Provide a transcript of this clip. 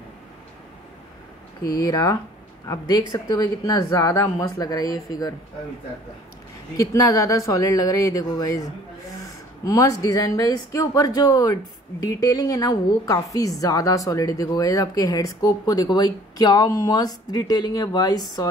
ये रहा, आप देख सकते हो भाई कितना ज़्यादा मस्त लग रहा है ये फिगर, कितना ज़्यादा सॉलिड लग रहा है ये देखो गाइज, मस्त डिज़ाइन भाई। इसके ऊपर जो डिटेलिंग है ना वो काफ़ी ज़्यादा सॉलिड है। देखो गाइज आपके हेड स्कोप को देखो भाई, क्या मस्त डिटेलिंग है भाई।